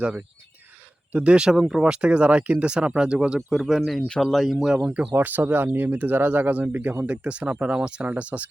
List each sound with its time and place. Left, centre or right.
1.1 s speech: centre
5.1 s speech: right
7.3 s speech: centre